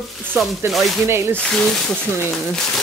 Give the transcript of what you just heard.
Som den originale side på sådan en.